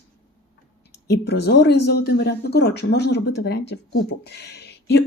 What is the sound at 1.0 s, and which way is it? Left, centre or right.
A woman's voice, left.